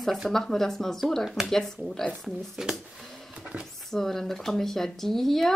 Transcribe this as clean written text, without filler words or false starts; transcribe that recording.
Dann machen wir das mal so, da kommt jetzt rot als nächstes. So, dann bekomme ich ja die hier.